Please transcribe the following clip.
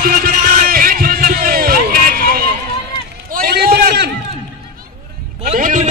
हो सकता है, कैच हो सकता है, कैच को। और ये 2 रन। बहुत।